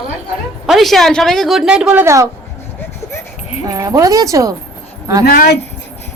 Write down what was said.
অরিশান, সবাইকে good night বলে দাও। হ্যাঁ, বলে দিয়েছো? আচ্ছা।